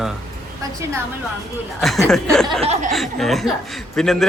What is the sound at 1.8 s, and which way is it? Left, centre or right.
Speech, centre.